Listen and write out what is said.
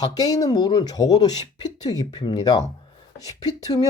밖에 있는 물은 적어도 10피트 깊이입니다. 10피트면